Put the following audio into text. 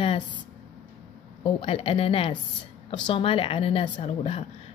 Oo al ananaas, af Soomaali cananaasa lagu dhahaa.